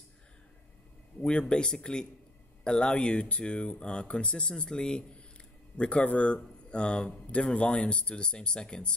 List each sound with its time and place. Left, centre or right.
1.4 s speech: centre